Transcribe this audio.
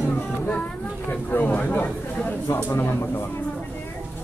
Can grow on. So ako naman magawa.